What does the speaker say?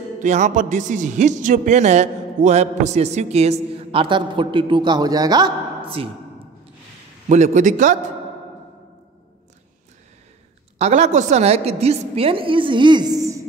तो यहाँ पर this is his जो पेन है वो है पोसेसिव केस, अर्थात 42 का हो जाएगा सी। बोले कोई दिक्कत? अगला क्वेश्चन है कि this pen is his.